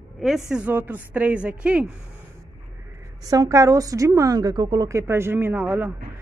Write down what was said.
Esses outros três aqui são caroço de manga que eu coloquei pra germinar, olha.